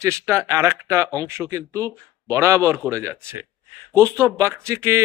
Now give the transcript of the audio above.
চেষ্টা আর একটা অংশ কিন্তু বরাবর করে যাচ্ছে। কৌস্তভ বাগচিকে